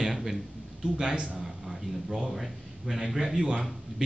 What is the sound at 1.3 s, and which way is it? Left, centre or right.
A man's voice, centre.